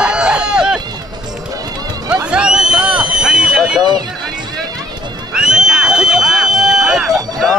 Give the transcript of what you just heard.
200.